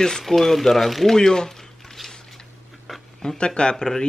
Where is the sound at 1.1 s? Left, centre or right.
Centre.